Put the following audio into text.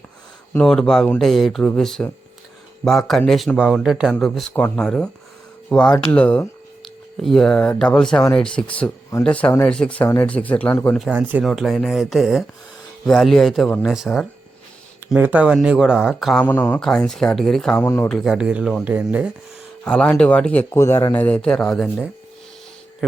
Note బాగుంటే 8 rupees, బాగా condition బాగుంటే 10 రూపీస్ కొంటున్నారు. వాటిలో 7786 అంటే 786 786 ఇట్లాంటి కొన్ని ఫ్యాన్సీ నోట్లు అయినా అయితే వాల్యూ అయితే ఉన్నాయి సార్. మిగతావన్నీ కూడా common coins category, common నోట్ల కేటగిరీలో ఉంటాయండి. అలాంటి వాటికి ఎక్కువ ధర అనేది అయితే రాదండి.